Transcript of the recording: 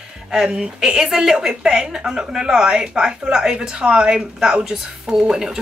It is a little bit bent, I'm not gonna lie, but I feel like over time that will just fall and it'll just